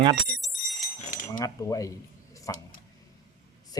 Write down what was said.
งัดดูไอ้ฝั่ง